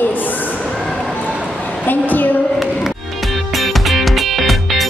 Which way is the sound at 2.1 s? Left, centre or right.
Left.